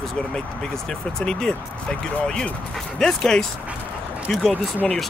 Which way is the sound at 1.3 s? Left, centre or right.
Centre.